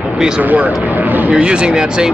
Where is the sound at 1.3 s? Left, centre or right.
Centre.